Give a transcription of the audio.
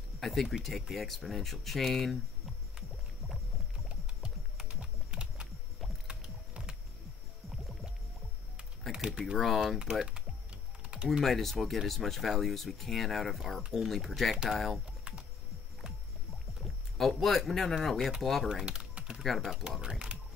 I think we take the exponential chain. I could be wrong, but we might as well get as much value as we can out of our only projectile. Oh, what? No, no, no, we have Blobberang. I forgot about Blobberang.